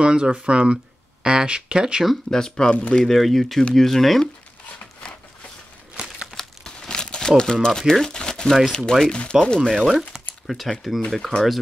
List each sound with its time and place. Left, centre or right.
0.0 s speech: right
2.3 s speech: centre
3.1 s speech: centre
6.3 s crumpling: centre
7.6 s speech: centre
8.0 s crumpling: centre
8.9 s speech: left
9.8 s speech: centre
11.1 s speech: centre